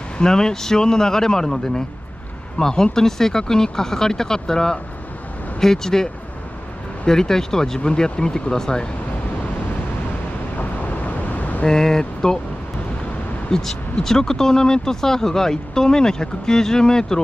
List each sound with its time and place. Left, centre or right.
0.2 s speech: centre
7.1 s speech: centre
10.6 s vehicle: left
11.6 s speech: centre
13.5 s speech: centre